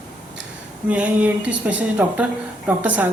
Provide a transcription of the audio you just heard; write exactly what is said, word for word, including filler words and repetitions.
मी आहे E N T specialist doctor doctor Sagar.